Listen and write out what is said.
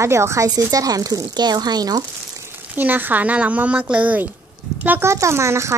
เดี๋ยวใครซื้อจะแถมถุงแก้วให้เนาะ นี่นะคะน่ารักมากๆเลย แล้วก็ต่อมานะคะ